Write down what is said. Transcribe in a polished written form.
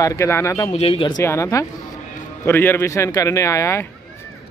के लाना था, मुझे भी घर से आना था, तो रिजर्वेशन करने आया है।